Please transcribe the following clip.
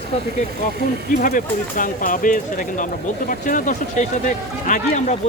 থেকে কখন কিভাবে পরিত্রাণ পাবে সেটা কিন্তু আমরা বলতে পারছি না। দর্শক, সেই সাথে আগে আমরা।